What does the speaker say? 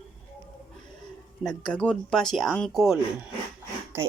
Nagkagod pa si Uncle. Kay